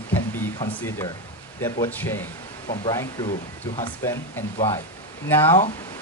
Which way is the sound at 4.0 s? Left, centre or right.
Centre.